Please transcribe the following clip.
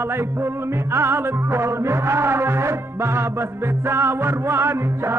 ئەڵەی کوڵمی ئاڵت. کوڵمی ئاڵت. با بەس بێ چاوەڕوانی.